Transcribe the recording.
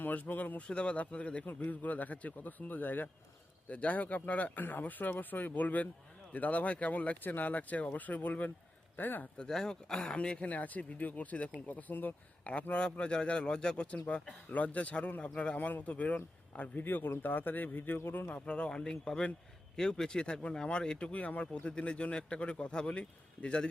West Bengal Murshidabad. আপনাদেরকে দেখুন ভিউজগুলো দেখাচ্ছে, কত সুন্দর জায়গা। তো যাই হোক, আপনারা অবশ্যই অবশ্যই বলবেন যে দাদা ভাই কেমন লাগছে না লাগছে, অবশ্যই বলবেন, তাই না? তো যাই হোক, আমি এখানে আছি, ভিডিও করছি, দেখুন কত সুন্দর। আর আপনারা আপনারা যারা যারা লজ্জা করছেন বা লজ্জা ছাড়ুন, আপনারা আমার মতো বেরোন আর ভিডিও করুন, তাড়াতাড়ি ভিডিও করুন, আপনারাও আর্নিং পাবেন, কেউ পেছিয়ে থাকবেন না। আমার এটুকুই, আমার প্রতিদিনের জন্য একটা করে কথা বলি যে যাদের।